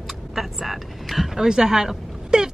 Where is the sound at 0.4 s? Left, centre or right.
Centre.